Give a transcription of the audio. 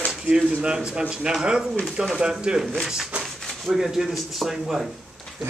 X cubed and that expansion. Now, however we've gone about doing this, we're going to do this the same way.